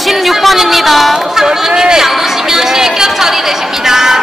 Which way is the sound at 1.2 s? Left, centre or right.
Centre.